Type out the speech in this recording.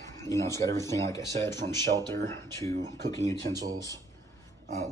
You know, it's got everything, like I said, from shelter to cooking utensils,